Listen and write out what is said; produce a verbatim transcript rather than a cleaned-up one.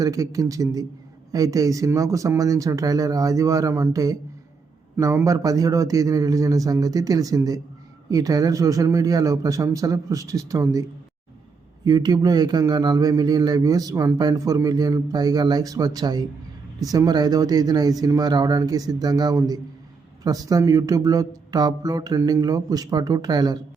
తెరకెక్కించింది. అయితే ఈ సినిమాకు సంబంధించిన ట్రైలర్ ఆదివారం అంటే నవంబర్ పదిహేడువ తేదీన రిలీజైన సంగతి తెలిసిందే. ఈ ట్రైలర్ సోషల్ మీడియాలో ప్రశంసలు సృష్టిస్తోంది. యూట్యూబ్లో ఏకంగా నలభై మిలియన్ల views, one point four million పైగా లైక్స్ వచ్చాయి. డిసెంబర్ ఐదవ తేదీన ఈ సినిమా రావడానికి సిద్ధంగా ఉంది. ప్రస్తుతం యూట్యూబ్లో టాప్లో ట్రెండింగ్లో పుష్ప టూ ట్రైలర్.